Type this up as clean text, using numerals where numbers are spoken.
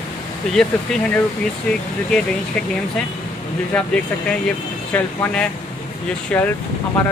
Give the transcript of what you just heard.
तो ये 1500 रुपीज़ के रेंज के गेम्स हैं, जैसे आप देख सकते हैं। ये शेल्फ 1 है, ये शेल्फ हमारा।